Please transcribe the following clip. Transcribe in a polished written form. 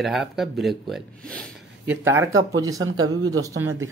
रहा आपका brake oil. ये तार का पोजीशन कभी भी दोस्तों मैं दिखा।